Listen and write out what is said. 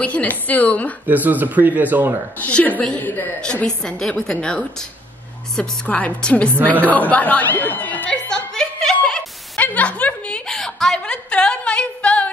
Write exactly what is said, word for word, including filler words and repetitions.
We can assume this was the previous owner. Should we should we send it with a note? Subscribe to Miss Mangoban on YouTube or something. If that were me, I would have thrown my phone.